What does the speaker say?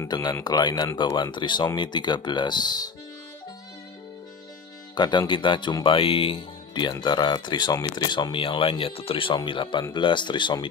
Dengan kelainan bawaan trisomi 13, kadang kita jumpai di antara trisomi-trisomi yang lain, yaitu trisomi 18, trisomi